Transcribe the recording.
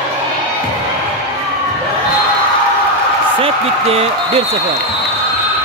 Set bitti. 1-0.